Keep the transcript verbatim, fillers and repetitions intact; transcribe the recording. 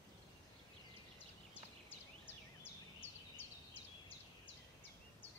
(no speech)